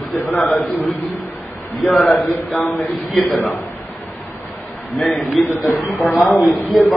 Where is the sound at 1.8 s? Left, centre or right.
Centre.